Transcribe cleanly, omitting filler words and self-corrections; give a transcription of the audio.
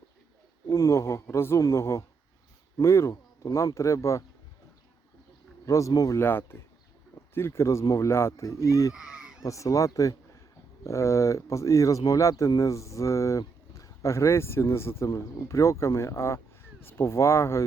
умного, розумного миру, то нам треба розмовляти. Тільки розмовляти і посилати, і розмовляти не з агресією, не з цими упреками, а з повагою.